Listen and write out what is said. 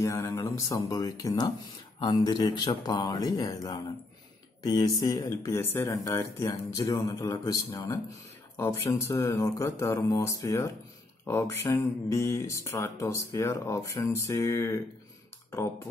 വ്യതിയാനങ്ങളും സംഭവിക്കുന്ന അന്തരീക്ഷ പാളി ഏതാണ്? PSC LPSA 2005 വന്നിട്ടുള്ള ക്വസ്റ്റ്യൻ ആണ്. ഓപ്ഷൻസ് നോക്കുക. Thermosphere, option B stratosphere, option C.